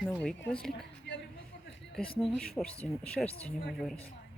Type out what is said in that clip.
Новий козлик. Якась нова шерсть у нього виросла.